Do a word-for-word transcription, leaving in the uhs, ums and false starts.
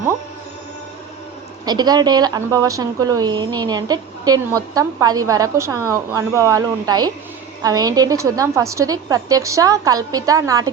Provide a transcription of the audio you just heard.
Edgar Dale అనుభవ శంకులు ఏంటి అంటే టెన్, మొత్తం పది వరకు అనుభవాలు ఉంటాయి. అవి ఏంటంటే చూద్దాం. ఫస్ట్ది ప్రత్యక్ష, కల్పిత, నాటకీయ.